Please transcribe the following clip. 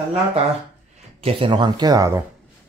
Las latas que se nos han quedado.